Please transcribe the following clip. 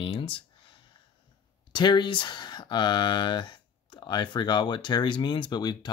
Means. Teres, I forgot what teres means, but we